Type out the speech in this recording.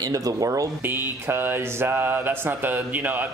End of the world, because that's not the, you know,